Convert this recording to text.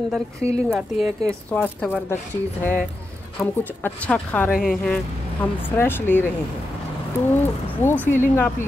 अंदर एक फीलिंग आती है कि स्वास्थ्यवर्धक चीज़ है, हम कुछ अच्छा खा रहे हैं, हम फ्रेश ले रहे हैं, तो वो फीलिंग आप।